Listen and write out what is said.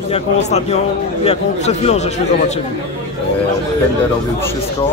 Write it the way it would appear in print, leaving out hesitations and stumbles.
Jaką ostatnio, jaką przed chwilą żeśmy zobaczyli. Będę robił wszystko.